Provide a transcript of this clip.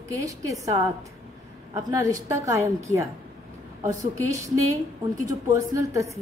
सुकेश के साथ अपना रिश्ता कायम किया और सुकेश ने उनकी जो पर्सनल तस्वीर।